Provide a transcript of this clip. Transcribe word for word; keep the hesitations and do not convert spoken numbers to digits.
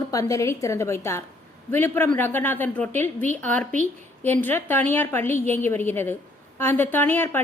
பந்தலினை திறந்து வைத்தார். விழுப்புரம் ரங்கநாதன் ரோட்டில் விஆர்பி என்ற தனியார் பள்ளி இயங்கி வருகிறது. அந்த தனியார் பள்ளி.